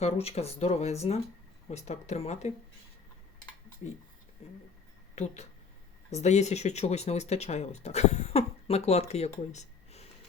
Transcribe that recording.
Ручка здоровезна. Ось так тримати. І тут здається, що чогось не вистачає, ось так. Накладки якоїсь.